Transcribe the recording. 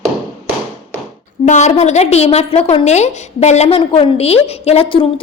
నార్మల్గా డీమార్ట్లో కొనే బెల్లం అనుకోండి, ఇలా తురుముతూ.